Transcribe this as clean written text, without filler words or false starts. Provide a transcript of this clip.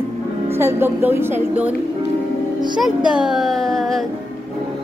Sheldog daw yung Sheldon. Sheldog!